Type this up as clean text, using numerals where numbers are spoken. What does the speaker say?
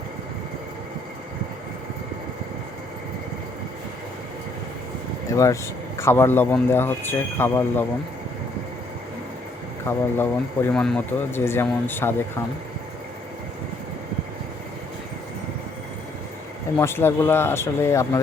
এবার খাবার লবণ দেওয়া হচ্ছে। খাবার লবণ পরিমাণ মতো, যে যেমন স্বাদে খান। এই মশলাগুলো আসলে আপনাদের।